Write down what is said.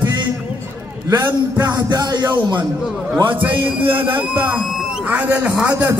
لم تهدأ يوما، وسيدنا نبه على الحدث.